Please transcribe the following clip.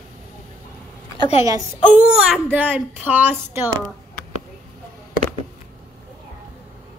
Okay, guys. Oh, I'm the imposter.